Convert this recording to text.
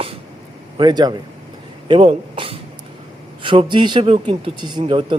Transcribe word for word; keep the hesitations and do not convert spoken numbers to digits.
হয়ে যাবে। এবং সবজি হিসেবেও কিন্তু চিচিঙ্গা অত্যন্ত।